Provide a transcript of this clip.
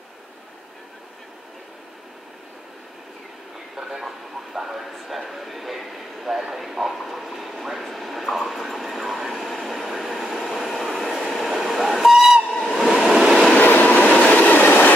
Il treno suburbano S6 8 5.